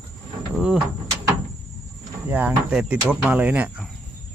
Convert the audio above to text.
เออ ยางแต่ติดรถมาเลยเนี่ย